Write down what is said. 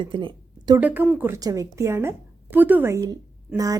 തുടക്കം കുറിച്ച വ്യക്തിയാണ് പുതുവയിൽ.